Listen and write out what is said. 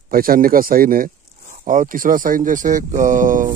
पहचानने का साइन है। और तीसरा साइन जैसे।